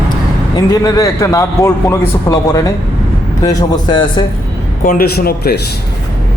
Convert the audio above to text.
ইঞ্জিনের একটা nut bolt কোনো কিছু খোলা পড়ে নেই, ফ্রেশ অবস্থায় আছে, কন্ডিশনও ফ্রেশ।